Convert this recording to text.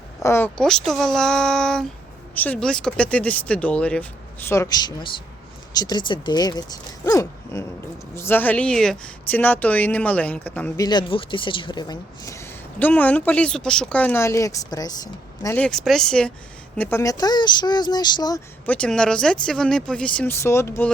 Коштувала щось близько 50 доларів, 40 з чимось. Чи 39. Ну, взагалі ціна то і не маленька, там біля 2000 гривень. Думаю, ну полізу, пошукаю на Аліекспресі. На Аліекспресі не пам'ятаю, що я знайшла. Потім на Розетці вони по 800 були.